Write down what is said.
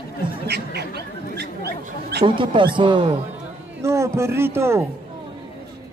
Uy, ¿qué pasó? No, perrito.